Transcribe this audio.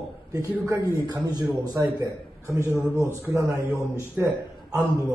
できる限り上白を抑えて、上白の部分を作らないようにして、暗部の。